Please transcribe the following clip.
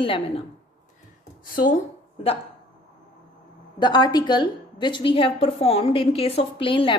Lamina. So the article which we have performed in case of plane lamina.